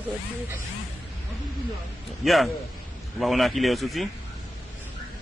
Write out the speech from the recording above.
Soti. Yeah. Ou pa konn a ki lè yo soti?